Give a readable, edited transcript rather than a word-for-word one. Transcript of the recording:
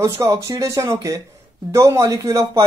उसका ऑक्सीडेशन होके दो मॉलिक्यूल ऑफ।